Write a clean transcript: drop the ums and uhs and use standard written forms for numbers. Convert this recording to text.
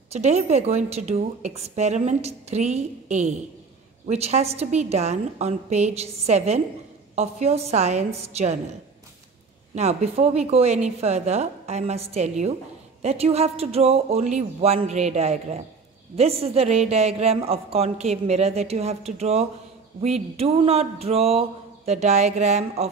Today we are going to do experiment 3A, which has to be done on page 7 of your science journal. Now, before we go any further, I must tell you that you have to draw only one ray diagram. This is the ray diagram of concave mirror that you have to draw. We do not draw the diagram of